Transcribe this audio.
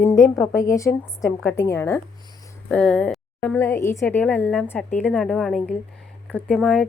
ഇതിന്റെയും propagation stem cutting ആണ്. നമ്മൾ ഈ ചെടികളെല്ലാം ചട്ടിയിൽ നടുവാണെങ്കിൽ കൃത്യമായിട്ട്.